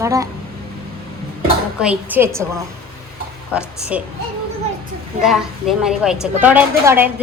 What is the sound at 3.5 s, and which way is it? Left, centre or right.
Speech, centre.